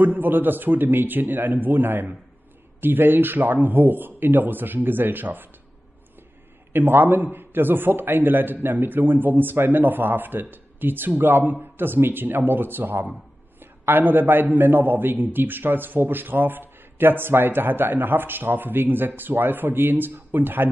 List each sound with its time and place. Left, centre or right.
0.0 s a man's voice: right
6.7 s a man's voice: right